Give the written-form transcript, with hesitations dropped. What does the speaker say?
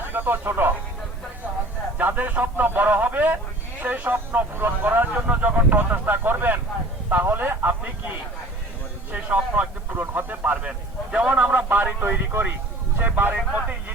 তো ছোট। যাদের স্বপ্ন বড় হবে, সেই স্বপ্ন পূরণ করার জন্য যখন প্রচেষ্টা করবেন, তাহলে আপনি কি সেই স্বপ্ন একদিন পূরণ হতে পারবেন। যেমন আমরা বাড়ি তৈরি করি, সেই বাড়ির মধ্যে।